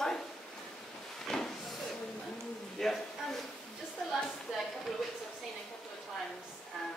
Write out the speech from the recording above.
Yeah. Just the last couple of weeks, I've seen a couple of times.